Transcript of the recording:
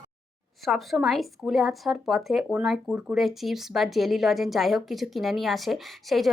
সবসময় স্কুলে আসার পথে ও নয় কুরকুরে, চিপস বা জেলি, লজেন যাই হোক কিছু কিনে নিয়ে আসে, সেই জন্য।